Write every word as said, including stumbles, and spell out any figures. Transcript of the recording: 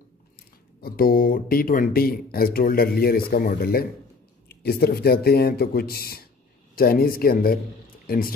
तो T twenty as told earlier इसका model है। इस तरफ जाते हैं तो कुछ चाइनीज़ के अंदर।